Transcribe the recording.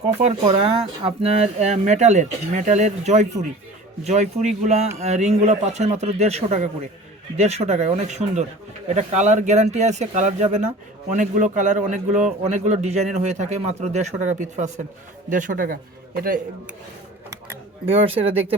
Copper করা আপনার মেটালের জয়পুরিগুলা রিংগুলো পাচ্ছেন মাত্র 150 টাকা করে, 150 টাকায়। অনেক সুন্দর। এটা কালার গ্যারান্টি আছে, কালার যাবে না। অনেকগুলো কালার, অনেকগুলো অনেকগুলো ডিজাইনের হয়ে থাকে, মাত্র 150 টাকা পিস পাচ্ছেন, 150 টাকা। এটা ভিউয়ার্স, এটা দেখতে।